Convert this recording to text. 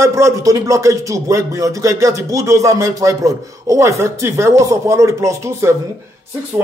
Fibroid tó ní blockage tube, ẹ gbìyànjú kẹ́ get Bulldozer Melt Fibroid. Ó wà effective. Ẹ WhatsApp wa lórí +27 61.